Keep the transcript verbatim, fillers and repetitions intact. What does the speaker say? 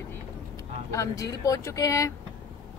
हम झील पहुंच चुके हैं।